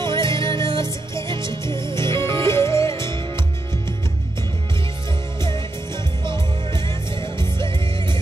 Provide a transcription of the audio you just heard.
More than enough to get you through, yeah.